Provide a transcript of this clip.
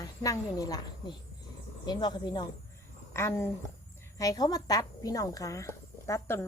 นั่งอยู่นี่ล่ะนี่ เห็นบ่คะพี่น้อง อันให้เขามาตัดพี่น้องคะตัดต้น